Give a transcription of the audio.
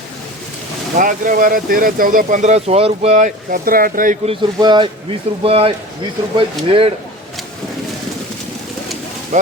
10, 11, 12, 13, 14, 15, 16 रुपये, 17, 18, 19 रुपये, 20 रुपये, 20 रुपये झेड.